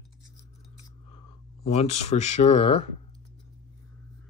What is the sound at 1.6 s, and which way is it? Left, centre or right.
Speech, centre.